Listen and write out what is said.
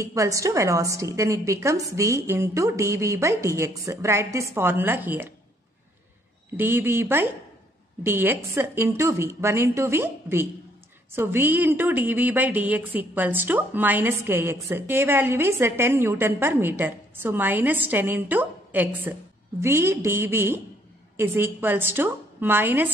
Equals to velocity. Then it becomes V into dV by dx. Write this formula here. dV by dx into V. 1 into V, V. So V into dV by dx equals to minus kx. K value is 10 Newton per meter. So minus 10 into x. V dV is equals to minus